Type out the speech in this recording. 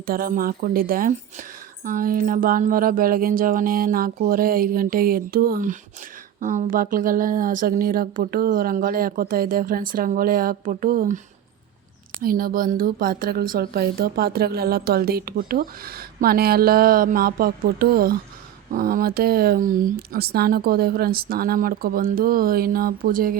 ಥರ ಮಾಡ್ಕೊಂಡಿದ್ದೆ. ಇನ್ನು ಭಾನುವಾರ ಬೆಳಗಿನ ಜಾವನೇ 4:30 5 ಗಂಟೆಗೆ ಎದ್ದು ಬಾಗಿಲಿಗೆಲ್ಲ ಸಗಣಿ ನೀರು ಹಾಕ್ಬಿಟ್ಟು ರಂಗೋಲಿ ಹಾಕೋತಾ ಇದ್ದೆ ಫ್ರೆಂಡ್ಸ್. ರಂಗೋಲಿ ಹಾಕ್ಬಿಟ್ಟು ಇನ್ನು ಬಂದು ಪಾತ್ರೆಗಳು ಸ್ವಲ್ಪ ಇದ್ದವು, ಪಾತ್ರೆಗಳೆಲ್ಲ ತೊಳೆದು ಇಟ್ಬಿಟ್ಟು ಮನೆಯೆಲ್ಲ ಮಾಪ್ ಹಾಕ್ಬಿಟ್ಟು ಮತ್ತು ಸ್ನಾನಕ್ಕೆ ಹೋದೆ ಫ್ರೆಂಡ್ಸ್. ಸ್ನಾನ ಮಾಡ್ಕೊಬಂದು ಇನ್ನು ಪೂಜೆಗೆ.